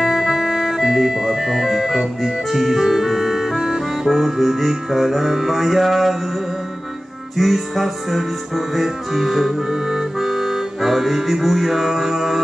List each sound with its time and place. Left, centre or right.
0.0 s music: centre
3.6 s accordion: centre
4.1 s music: centre
7.3 s music: centre